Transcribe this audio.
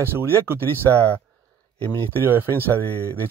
De seguridad que utiliza el Ministerio de Defensa de